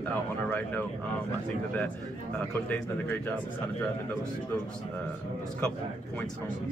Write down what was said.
Out on the right note. I think that Coach Day's done a great job of kind of driving those couple points home.